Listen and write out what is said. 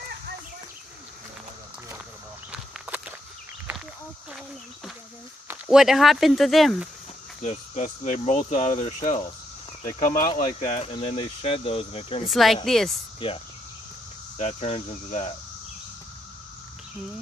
They're all climbing together. What happened to them? They molt out of their shells. They come out like that, and then they shed those, and they turn into It's like that. This. Yeah. That turns into that.